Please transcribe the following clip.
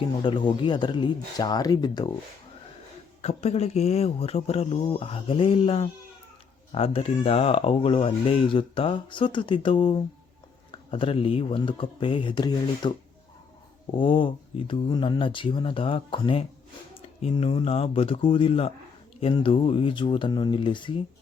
ನೋಡಲು ಹೋಗಿ ಅದರಲ್ಲಿ ಜಾರಿ ಬಿದ್ದವು. ಕಪ್ಪೆಗಳಿಗೆ ಹೊರಬರಲು ಆಗಲೇ ಇಲ್ಲ. ಆದ್ದರಿಂದ ಅವುಗಳು ಅಲ್ಲೇ ಈಜುತ್ತಾ ಸುತ್ತುತ್ತಿದ್ದವು. ಅದರಲ್ಲಿ ಒಂದು ಕಪ್ಪೆ ಹೆದರಿ ಹೇಳಿತು, "ಓ, ಇದು ನನ್ನ ಜೀವನದ ಕೊನೆ, ಇನ್ನು ನಾ ಬದುಕುವುದಿಲ್ಲ" ಎಂದು ಈಜುವುದನ್ನು ನಿಲ್ಲಿಸಿ.